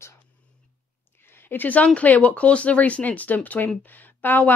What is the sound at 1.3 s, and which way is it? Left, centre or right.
Speech, left.